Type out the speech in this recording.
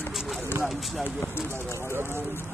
You see how you get like a right behind you?